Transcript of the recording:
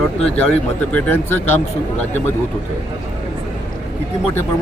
वाटतं ज्यावेळी मतपेट्यांचं काम राज्यामध्ये होत होतं, किती मोठ्या प्रमाणात.